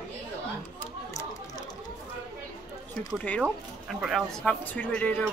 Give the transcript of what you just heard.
Sweet potato and what else? Sweet potato,